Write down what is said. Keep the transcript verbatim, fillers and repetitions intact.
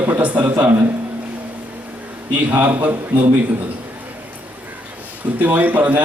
പ്പെട്ട സ്ഥലത്താണ് ഈ ഹാർബർ നിർമ്മിക്കുന്നത്. കൃത്യമായി പറഞ്ഞാൽ.